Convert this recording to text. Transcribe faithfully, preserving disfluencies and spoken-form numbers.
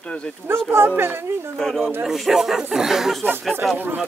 Et tout. Non, pas en pleine nuit, non, non, non. Ou le soir, le soir très tard ou le matin.